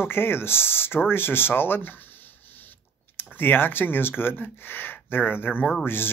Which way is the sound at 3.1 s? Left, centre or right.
Left.